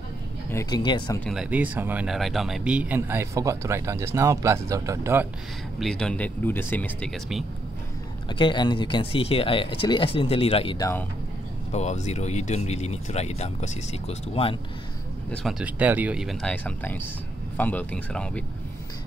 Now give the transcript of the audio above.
You can get something like this when I write down my b, and I forgot to write down just now, plus dot dot dot. Please don't do the same mistake as me. Okay, and you can see here I actually accidentally write it down, power of 0. You don't really need to write it down because it's equals to 1. Just want to tell you, even I sometimes fumble things around a bit.